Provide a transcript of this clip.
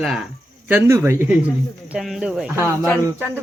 ચંદુભાઈ. ચંદુભાઈ. હા, અમારું.